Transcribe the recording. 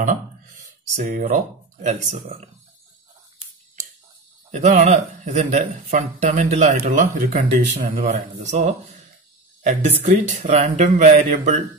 Zero elsewhere. ഇതാണ് ഇതിന്റെ fundamental ആയിട്ടുള്ള ഒരു കണ്ടീഷൻ എന്ന് പറയുന്നത്. So a discrete random variable.